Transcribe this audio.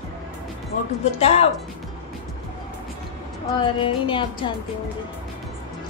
मोटू बताओ। और इन्हें आप जानते होंगे।